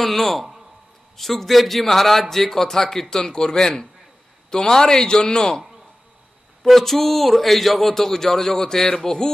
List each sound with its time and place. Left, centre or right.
0.0 s a man's voice: centre
6.6 s a man's voice: centre